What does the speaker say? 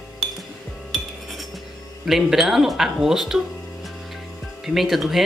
Lembrando, a gosto, pimenta do reino.